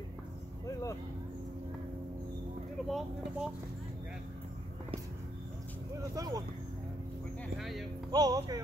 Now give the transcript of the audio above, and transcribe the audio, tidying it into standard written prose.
Play love. Get the ball, get the ball. Where's the third one? Behind you. Oh, okay.